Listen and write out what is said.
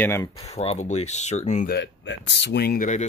And I'm probably certain that that swing that I just